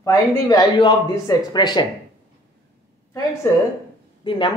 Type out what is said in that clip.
Find the value of this expression. Friends, the number